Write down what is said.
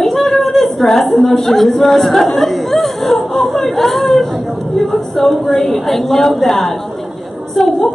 We talk about this dress and those shoes for a second? Oh my gosh, you look so great. I love that. Oh, thank you. So what